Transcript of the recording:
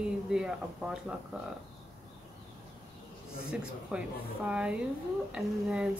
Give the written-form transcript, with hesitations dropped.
They are about like a 6.5, and then